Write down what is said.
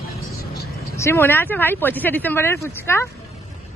সে মনে আছে ভাই 25শে ডিসেম্বরের ফুচকা?